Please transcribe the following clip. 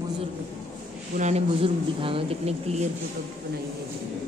बुजुर्ग, पुराने बुजुर्ग दिखावे, कितने क्लियर फोटो बनाई है।